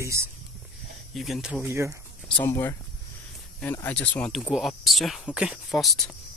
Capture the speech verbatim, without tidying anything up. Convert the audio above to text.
You can throw here somewhere, and I just want to go upstairs. Okay, first.